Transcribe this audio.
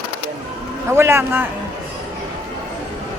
Nawala nga eh.